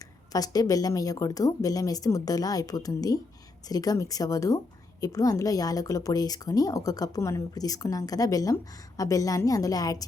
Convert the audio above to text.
First బెల్లం వేయకూడదు, బెల్లం వేస్తే ముద్దలా అయిపోతుంది, సరిగ్గా మిక్స్ అవ్వదు. ఇప్పుడు అందులో యాలకుల పొడి వేసుకొని ఒక కప్పు మనం ఇప్పుడు తీసుకున్నాం కదా బెల్లం, ఆ బెల్లాన్ని అందులో యాడ్.